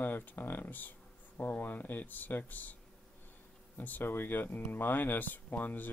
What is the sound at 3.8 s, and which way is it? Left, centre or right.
Speech, left.